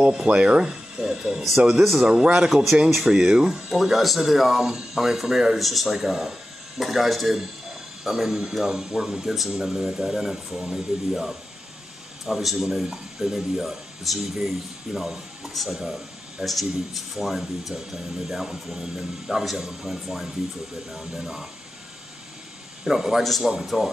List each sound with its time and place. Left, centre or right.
0.0 s speech: centre
2.0 s speech: centre
2.5 s speech: centre
15.8 s a sound: centre
16.4 s speech: centre
22.8 s speech: centre
23.2 s speech: centre
23.5 s speech: centre